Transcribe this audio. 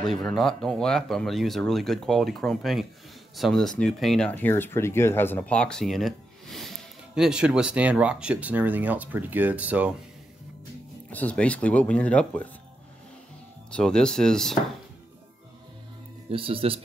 Believe it or not, don't laugh, but I'm going to use a really good quality chrome paint. Some of this new paint out here is pretty good. It has an epoxy in it. And it should withstand rock chips and everything else pretty good. So this is basically what we ended up with. So this is this.